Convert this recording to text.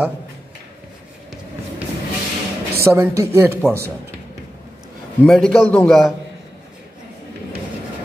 78%, medical दूंगा।